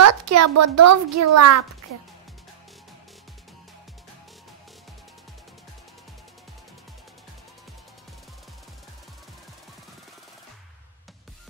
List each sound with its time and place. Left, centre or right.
0.0 s a child's voice: right